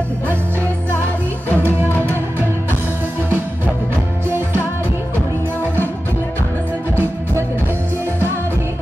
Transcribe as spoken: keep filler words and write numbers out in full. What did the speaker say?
नच्चे सारी कुड़ियां महफिल तां सजदी, जद नच्चे सारी कुड़ियां महफिल तां सजदी, जद नच्चे सारी।